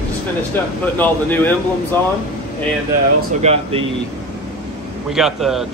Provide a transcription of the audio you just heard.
Just finished up putting all the new emblems on, and also got the